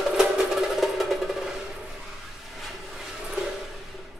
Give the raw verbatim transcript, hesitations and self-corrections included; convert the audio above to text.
(no speech)